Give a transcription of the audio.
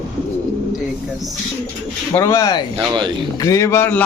ঠিক আছে বড় ভাই। হ্যাঁ ভাই। গ্রেভার।